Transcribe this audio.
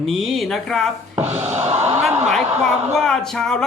นี้นะครับ นั่นหมายความว่าชาว